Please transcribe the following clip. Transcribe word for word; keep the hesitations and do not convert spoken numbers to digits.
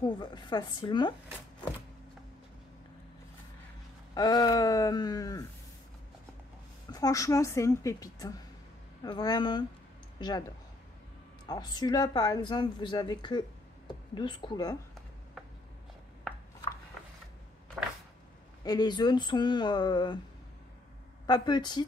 Trouve facilement. Euh, franchement, c'est une pépite. Vraiment, j'adore. Alors celui-là, par exemple, vous avez que douze couleurs. Et les zones sont euh, pas petites.